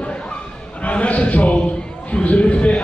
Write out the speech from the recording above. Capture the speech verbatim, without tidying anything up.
And as a child, she was a little bit.